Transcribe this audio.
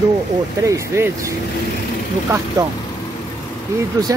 Ou três vezes no cartão. E R$